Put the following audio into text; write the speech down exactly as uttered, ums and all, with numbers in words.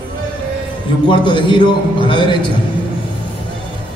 Y un cuarto de giro a la derecha.